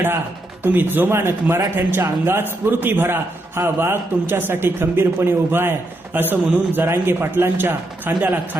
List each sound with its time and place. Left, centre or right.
0.6 s a man's voice: right